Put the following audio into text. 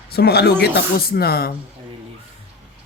So makalugit, tapos na. A relief.